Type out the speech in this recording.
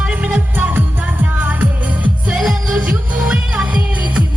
မနုဿလူသားများရဲ့ဆွဲလန်းလို့ယူမဝေးလာတဲ့လူချင်။